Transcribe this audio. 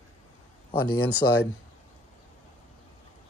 On the inside.